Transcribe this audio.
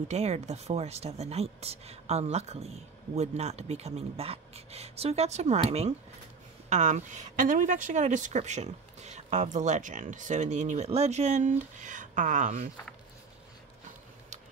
Dared the forest of the night, unluckily would not be coming back. So we've got some rhyming. And then we've actually got a description of the legend. So in the Inuit legend,